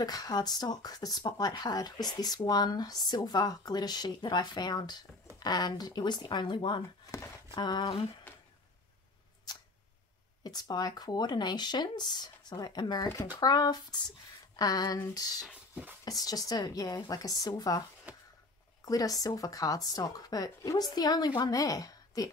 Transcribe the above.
Cardstock the Spotlight had was this one silver glitter sheet that I found, and it was the only one. It's by Core'dinations, so like American Crafts, and it's just a, yeah, like a silver glitter silver cardstock, but it was the only one there.